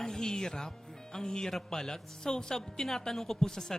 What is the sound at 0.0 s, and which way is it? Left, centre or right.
Music, centre.